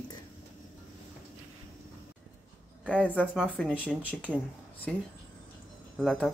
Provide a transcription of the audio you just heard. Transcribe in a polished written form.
Guys, that's my finishing chicken. See? A lot of